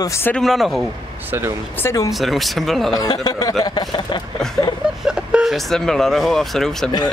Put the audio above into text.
V 7 na nohou. 7. V 7. V 7 už jsem byl na nohou, to je pravda. V 6 jsem byl na nohou a v 7 jsem byl.